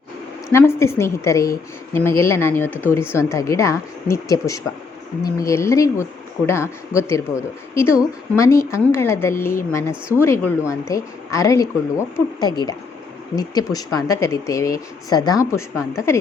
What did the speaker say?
ನಮಸ್ತೆ ಸ್ನೇಹಿತರೆ, ನಿಮಗೆಲ್ಲ ನಾನಿವತ್ತು ತೋರಿಸುವಂಥ ಗಿಡ ನಿತ್ಯ ಪುಷ್ಪ. ನಿಮಗೆಲ್ಲರಿಗೂ ಕೂಡ ಗೊತ್ತಿರ್ಬೋದು. ಇದು ಮನೆ ಅಂಗಳದಲ್ಲಿ ಮನಸೂರೆಗೊಳ್ಳುವಂತೆ ಅರಳಿಕೊಳ್ಳುವ ಪುಟ್ಟ ಗಿಡ. ನಿತ್ಯ ಪುಷ್ಪ ಅಂತ ಕರಿತೇವೆ, ಸದಾ ಪುಷ್ಪ ಅಂತ ಕರಿತೇವೆ.